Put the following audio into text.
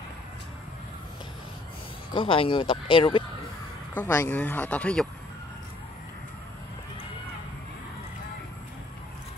Có vài người tập aerobic, có vài người họ tập thể dục.